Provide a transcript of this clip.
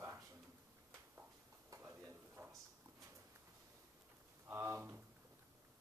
By the end of the class.